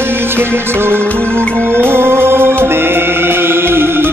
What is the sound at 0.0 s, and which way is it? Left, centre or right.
Music, right.